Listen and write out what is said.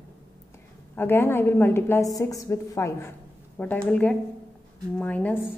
Again I will multiply 6 with 5. What I will get? Minus.